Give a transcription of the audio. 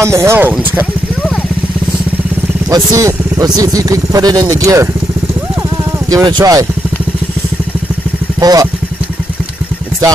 The hill and let's see if you could put it in the gear. Give it a try. Pull up. It's down.